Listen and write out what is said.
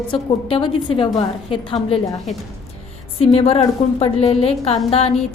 कोट्यवधीचे व्यवहार हे थांबलेले आहेत. सीमेवर अडकून पडलेले कांदा आणि